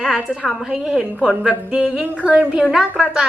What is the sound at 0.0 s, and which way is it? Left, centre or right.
Speech, centre.